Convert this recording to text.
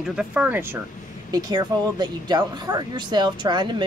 Under the furniture. Be careful that you don't hurt yourself trying to move.